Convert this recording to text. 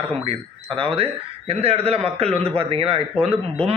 பார்க்க முடியுது. அதாவது எந்த இடத்துல மக்கள் வந்து பார்த்தீங்கன்னா இப்போ வந்து பொம்மை.